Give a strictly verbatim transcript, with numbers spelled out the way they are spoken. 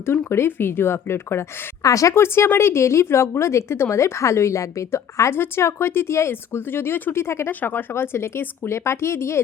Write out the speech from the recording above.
নতুন করে video upload করা। আশা করছি আমার এই ডেলি ভ্লগগুলো দেখতে তোমাদের ভালোই লাগবে। তো আজ হচ্ছে অক্ষয় তৃতীয়া, স্কুল তো যদিও ছুটি থাকে না, সকাল সকাল ছেলেকে স্কুলে পাঠিয়ে দিয়ে।